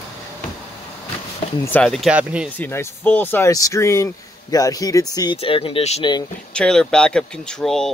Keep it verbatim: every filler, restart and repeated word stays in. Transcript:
Inside the cabin here, you see a nice full-size screen. You got heated seats, air conditioning, trailer backup control.